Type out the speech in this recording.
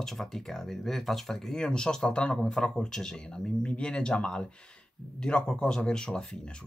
Faccio fatica, vedete, faccio fatica. Io non so st'altro anno come farò col Cesena, mi viene già male. Dirò qualcosa verso la fine sul